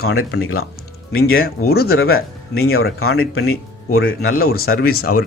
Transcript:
Contact பண்ணிக்கலாம். நீங்கள் ஒரு தடவை நீங்கள் அவரை கான்டாக்ட் பண்ணி ஒரு நல்ல ஒரு சர்வீஸ் அவர்.